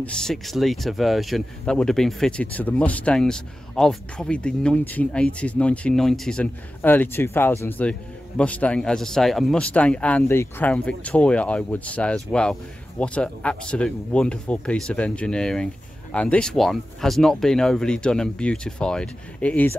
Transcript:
6 litre version that would have been fitted to the Mustangs of probably the 1980s, 1990s and early 2000s. The Mustang, as I say, a Mustang and the Crown Victoria, I would say as well. What an absolute wonderful piece of engineering. And this one has not been overly done and beautified. It is